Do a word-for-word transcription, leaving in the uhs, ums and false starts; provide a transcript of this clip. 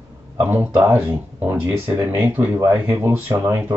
A montagem, onde esse elemento ele vai revolucionar em torno.